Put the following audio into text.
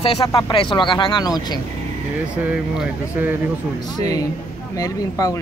César está preso, lo agarran anoche. Y ese momento, ese es el hijo suyo. Sí, Melvin Paul.